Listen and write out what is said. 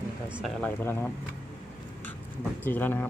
นี่ก็ใส่อะไรไปแล้วนะครับ บักกี้แล้วนะครับ